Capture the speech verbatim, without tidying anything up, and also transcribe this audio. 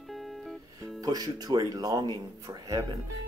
Push you to a longing for heaven.